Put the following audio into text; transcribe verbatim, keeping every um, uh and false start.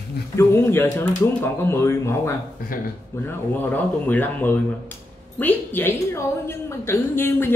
Chú uống giờ sao nó xuống còn có mười một à. Mình nói ủa hồi đó tôi mười lăm mười mà. Biết vậy rồi nhưng mà tự nhiên bây giờ.